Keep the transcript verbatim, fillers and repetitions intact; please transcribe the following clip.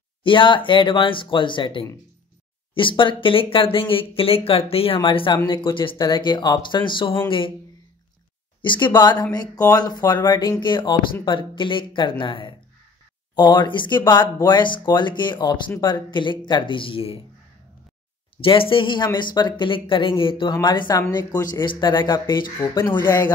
या advance call setting, इस पर क्लिक कर देंगे। क्लिक करते ही हमारे सामने कुछ इस तरह के ऑप्शन शो होंगे। इसके बाद हमें कॉल फॉरवर्डिंग के ऑप्शन पर क्लिक करना है और इसके बाद वॉइस कॉल के ऑप्शन पर क्लिक कर दीजिए। जैसे ही हम इस पर क्लिक करेंगे तो हमारे सामने कुछ इस तरह का पेज ओपन हो जाएगा।